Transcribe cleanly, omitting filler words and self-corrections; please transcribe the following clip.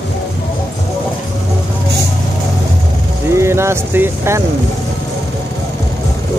Dinasti N.